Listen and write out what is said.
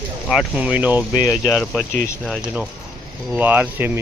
આઠમો મહિનો 2025ના આજનો વાર છે.